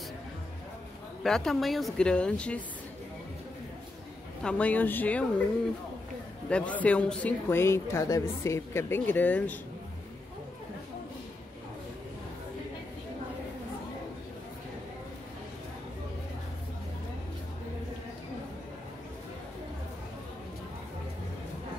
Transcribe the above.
Para tamanhos grandes, tamanho G1, deve ser uns 50, deve ser, porque é bem grande.